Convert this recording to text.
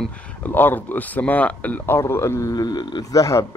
الأرض، السماء، الأرض، الذهب.